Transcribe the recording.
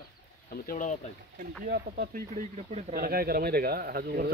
मग तेवढा वापरायचा. आणि हे आता तास इकडे इकडे पडत त्याला काय करा माहिती आहे का, हा जो.